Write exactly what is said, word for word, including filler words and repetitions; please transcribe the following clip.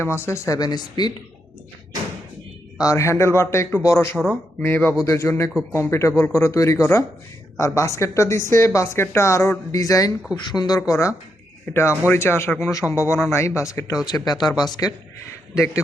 আছে seven speed. আর handle বারটা একটু বড় সড়ো, মেয়ে বাবুদের জন্য খুব কমফোর্টেবল করে তৈরি করা। আর বাস্কেটটা দিছে, বাস্কেটটা আরও ডিজাইন খুব সুন্দর করা, এটা মরিচা আসার কোনো সম্ভাবনা নাই। বাস্কেটটা হচ্ছে বেতার বাস্কেট, দেখতে।